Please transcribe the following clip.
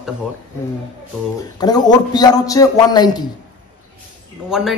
হওয়ার। তো কারণ ওর পিআর হচ্ছে 190। 190।